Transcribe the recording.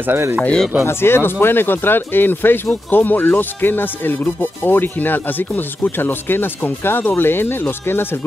Ahí con Así es, nos pueden encontrar en Facebook como Los Kenas, el grupo original. Así como se escucha, Los Kenas con K-N, Los Kenas, el grupo.